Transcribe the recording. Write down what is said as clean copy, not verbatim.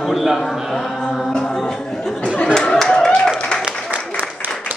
ኩላትና።